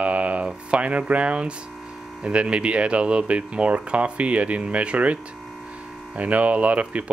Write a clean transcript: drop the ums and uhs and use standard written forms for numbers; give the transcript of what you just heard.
finer grounds and then maybe add a little bit more coffee. I didn't measure it. I know a lot of people